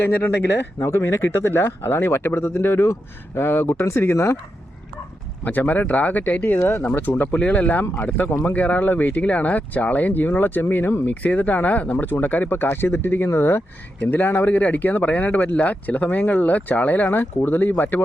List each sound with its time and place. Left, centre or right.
0.0 s speech: left
0.9 s speech: left
5.4 s speech: left